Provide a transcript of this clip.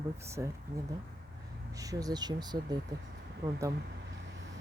В серпні, да? Що за чим садити? Вон там.